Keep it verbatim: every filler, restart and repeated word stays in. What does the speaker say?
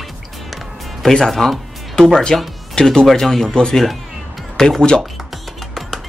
白砂糖、豆瓣酱，这个豆瓣酱已经剁碎了，白胡椒。